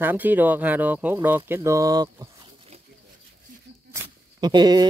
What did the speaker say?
สามสี่ดอก ห้าดอก หกดอก เจ็ดดอก